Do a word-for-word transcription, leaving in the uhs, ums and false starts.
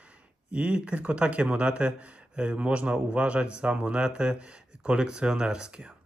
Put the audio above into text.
I tylko takie monety można uważać za monety kolekcjonerskie.